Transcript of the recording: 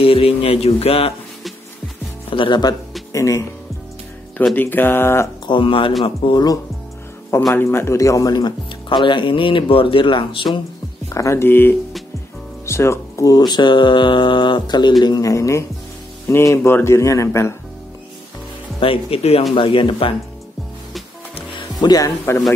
Kirinya juga terdapat ini 23,50,5, 23,5. Kalau yang ini bordir langsung karena di sekelilingnya ini bordirnya nempel. Baik, itu yang bagian depan. Kemudian pada bagian